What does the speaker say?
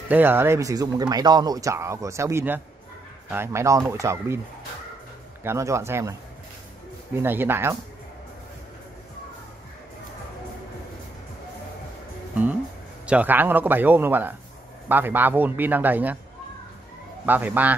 Đây ở đây mình sử dụng một cái máy đo nội trở của Cellpin nhá. Đấy, máy đo nội trở của pin. Gắn vào cho bạn xem này. Pin này hiện đại lắm. Ừ. Trở kháng của nó có 7 ôm luôn bạn ạ. 3,3V, pin đang đầy nhá. 3,3.